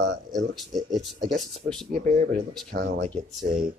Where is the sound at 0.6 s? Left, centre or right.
Centre.